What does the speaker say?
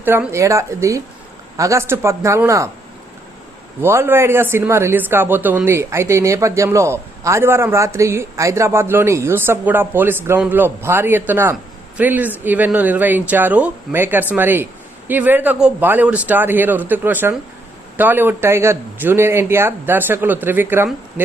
చిత్రం ఏడాది August 14న world wide గా సినిమా రిలీజ్ కాబోతూ ఉంది. అయితే ఈ నేపథ్యంలో ఆదివారం రాత్రి హైదరాబాద్లోని యూసఫ్గూడ పోలీస్ గ్రౌండ్లో భారీ ఎత్తున ప్రీ రిలీజ్ ఈవెంట్ను నిర్వహించారు మేకర్స్. మరి ఈ వేడుకకు Bollywood star hero Hrithik Roshan, Tollywood tiger junior NTR, దర్శకులు త్రివిక్రమ్,